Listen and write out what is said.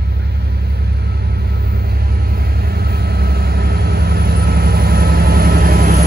(no speech)